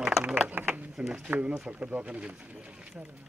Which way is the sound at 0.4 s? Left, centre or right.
Right.